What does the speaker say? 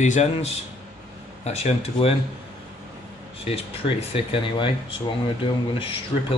These ends, that's the end to go in. See, it's pretty thick anyway, so what I'm going to do, I'm going to strip a